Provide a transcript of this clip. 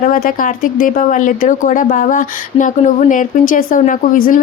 తర్వాత కార్తీక్, దీప వాళ్ళిద్దరూ కూడా బావా నాకు నువ్వు నేర్పించేస్తావు, నాకు విజిల్.